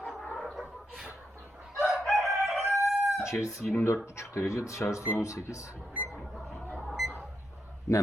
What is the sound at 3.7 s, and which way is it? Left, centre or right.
Speech, left.